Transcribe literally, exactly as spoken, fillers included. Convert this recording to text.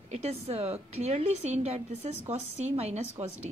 It is uh, clearly seen that this is cos C minus cos D.